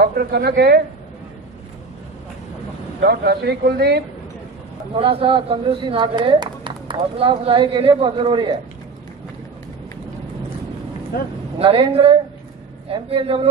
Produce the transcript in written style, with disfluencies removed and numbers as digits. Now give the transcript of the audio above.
Doctor कनक है, doctor Shri Kuldeep. थोड़ा सा कंजूसी ना करे, हौसला अफजाई के लिए बहुत जरूरी है। नरेंद्र MPLW।